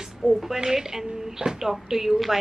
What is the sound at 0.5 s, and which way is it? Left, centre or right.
Speech, centre.